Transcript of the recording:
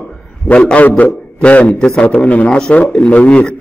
والأرض كان 9.8، المريخ.